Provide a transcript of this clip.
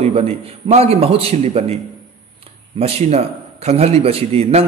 ꯃꯥꯒꯤ ꯃꯍꯨꯠ ꯁꯤꯜꯂꯤꯕꯅꯤ꯫ ꯃꯁꯤꯅ ꯈꯪꯍꯜꯂꯤꯕꯁꯤꯗꯤ ꯅꯪ꯫